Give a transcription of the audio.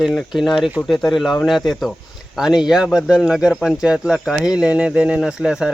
किनारी कुठेतरी लावण्यात येतो आणि याबद्दल नगरपंचायतला काही लेणे देणे नसल्यासारखे.